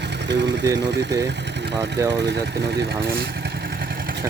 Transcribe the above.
এগুলো দিয়ে নদীতে বাঁধ দেওয়া হবে যাতে নদী ভাঙন।